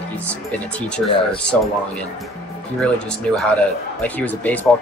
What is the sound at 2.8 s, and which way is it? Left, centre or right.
A man's voice, centre.